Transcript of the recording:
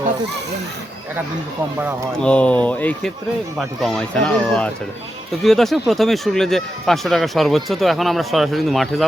এক আধ দিন কম বাড়া হয়। ও, এই ক্ষেত্রে বাটি কম হয়েছে না? ও আচ্ছা। তো প্রিয় দর্শক, প্রথমেই শুনলে যে 500 টাকা সর্বোচ্চ। তো এখন আমরা সরাসরি কিন্তু মাঠে যাব।